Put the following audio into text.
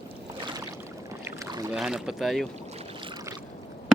Maghahanap pa tayo.